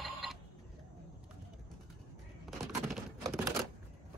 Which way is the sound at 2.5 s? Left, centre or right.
Centre.